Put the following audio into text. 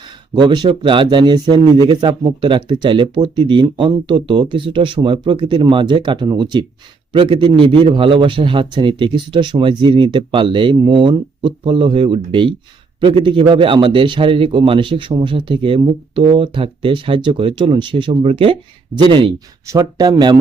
গবেষকরা জানিয়েছেন, নিজেকে চাপমুক্ত রাখতে চাইলে প্রতিদিন অন্তত কিছুটা সময় প্রকৃতির মাঝে কাটানো উচিত। প্রকৃতির নিবিড় ভালোবাসার হাতছানিতে কিছুটা সময় জিরিয়ে নিতে পারলেই মন উৎফুল্ল হয়ে উঠবেই। প্রকৃতি কিভাবে আমাদের শারীরিক ও মানসিক সমস্যা থেকে মুক্ত থাকতে সাহায্য করে, চলুন সে সম্পর্কে জেনে নিই। Short term.